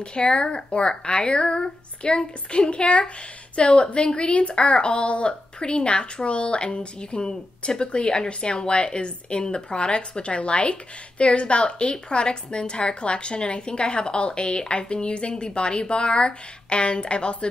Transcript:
Skincare or Iyer Skincare. So the ingredients are all pretty natural and you can typically understand what is in the products, which I like. There's about 8 products in the entire collection, and I think I have all 8. I've been using the body bar, and I've also